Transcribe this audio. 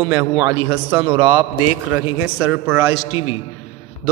मैं हूं अली हसन और आप देख रहे हैं सरप्राइज टीवी।